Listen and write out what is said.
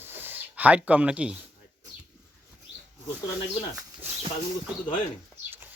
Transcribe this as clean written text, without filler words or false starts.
Height কম নাকি? গোস্তটা লাগবে না, 5 মণ গোস্ত তো ধরে নি।